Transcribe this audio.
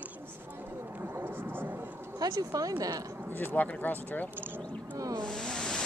How'd you find that? You just walking across the trail? Oh.